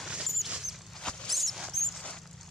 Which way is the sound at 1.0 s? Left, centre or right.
Left.